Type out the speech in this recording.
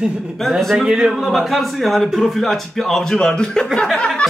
Nereden Ben sınıf grubuna geliyor bunlar? bakarsın ya, hani profili açık bir avcı vardır.